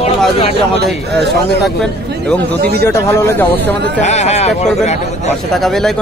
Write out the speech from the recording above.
আয়োজন আমাদের সঙ্গে থাকবেন এবং যদি ভিডিওটা ভালো লাগে অবশ্যই আমাদের চ্যানেল সাবস্ক্রাইব করবেন, পাশে থাকা বেল আইকন।